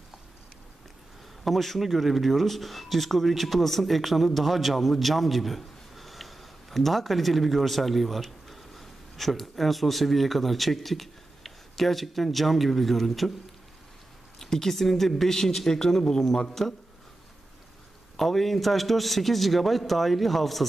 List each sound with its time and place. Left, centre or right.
1.4 s a man's voice: centre
14.4 s a man's voice: centre
18.1 s a man's voice: centre